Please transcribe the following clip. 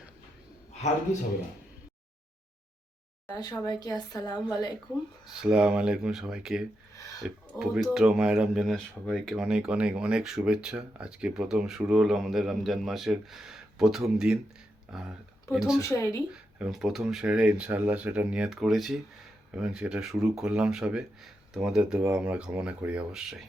হারগিজ হবে না। সবাইকে আসসালামু আলাইকুম। আসসালামু আলাইকুম সবাইকে। এই পবিত্র মায়ের রমজানের সবাইকে অনেক অনেক অনেক শুভেচ্ছা। আজকে প্রথম শুরু হলো আমাদের রমজান মাসের প্রথম দিন আর প্রথম শায়রি। এবং প্রথম সেরে ইনশাআল্লাহ সেটা নিয়ত করেছি এবং সেটা শুরু করলাম সবে। তোমাদের দেওয়া আমরা কামনা করি অবশ্যই।